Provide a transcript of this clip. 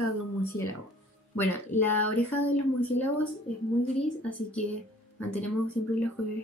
De un murciélago. Bueno, la oreja de los murciélagos es muy gris, así que mantenemos siempre los colores.